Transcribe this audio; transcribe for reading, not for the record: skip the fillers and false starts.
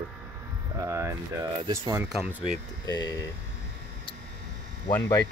And this one comes with a 1x2.